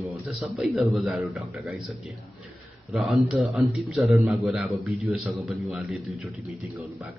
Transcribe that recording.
भन्छ, सबै दरवाजाहरू ढकढकाइसके र अन्तिम चरणमा गएर अब बिडिओसँग पनि उहाँले दुईचोटि मिटिङ गर्नुभएको।